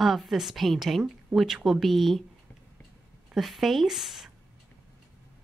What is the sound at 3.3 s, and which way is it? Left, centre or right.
A woman's voice, centre.